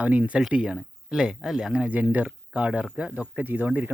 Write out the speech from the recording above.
അവനെ ഇൻസൾട്ട് ചെയ്യാണ് അല്ലേ? അതല്ലേ? അങ്ങനെ ജെൻഡർ കാർഡ് ഇറക്കുക, ഇതൊക്കെ ചെയ്തുകൊണ്ടിരിക്കണം.